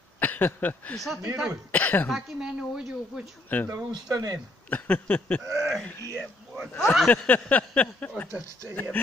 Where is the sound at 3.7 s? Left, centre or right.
Right.